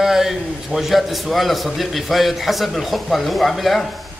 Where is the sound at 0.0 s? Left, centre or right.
Centre.